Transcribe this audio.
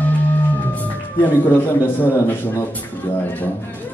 Ilyen, mikor az ember szerelmes a napsugárba.